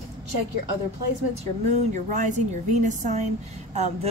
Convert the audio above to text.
Check your other placements, your moon, your rising, your Venus sign.